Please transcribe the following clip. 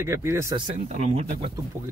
Que pide 60, a lo mejor te cuesta un poquito.